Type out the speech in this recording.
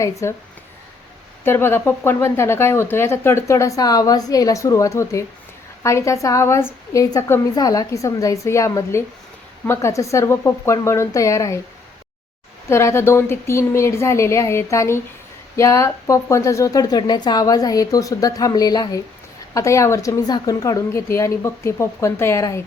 करायचं. तर बघा, पॉपकॉर्न बनताना काय होतं, याचा तडतड असा आवाज यायला सुरुवात होते आणि त्याचा आवाज यायचा कमी झाला की समजायचं यामधले मकाचं सर्व पॉपकॉर्न बनवून तयार आहे. तर आता 2 ते 3 मिनिट झालेले आहेत आणि या पॉपकॉर्नचा जो तडतडण्याचा आवाज आहे तो सुद्धा थांबलेला आहे. आता यावरचं मी झाकण काढून घेते आणि बघते पॉपकॉर्न तयार आहे.